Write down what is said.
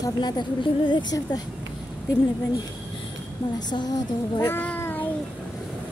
सपना त ठुल्ठुलो देख्छौ त तिमीले पनि, मलाई सधैँ भयो।